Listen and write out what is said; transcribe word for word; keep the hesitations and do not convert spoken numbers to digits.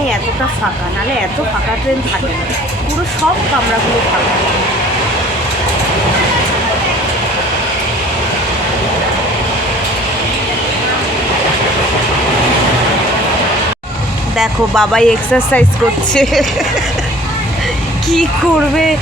এতটা ফাঁকা, নালে এত ফাঁকা ট্রেন থাকে না, পুরো সব কামরাগুলো ফাঁকা। দেখো বাবাই এক্সারসাইজ করছে, কি করবে।